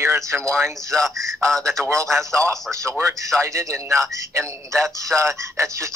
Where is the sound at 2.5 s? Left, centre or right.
Right.